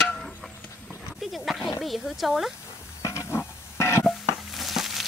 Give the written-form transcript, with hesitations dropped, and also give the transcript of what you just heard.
គឺយើងដាក់ហៃប៊ីហឺចូលណា។